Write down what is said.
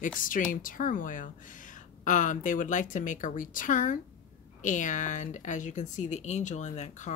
Extreme turmoil. They would like to make a return. And as you can see, the angel in that card.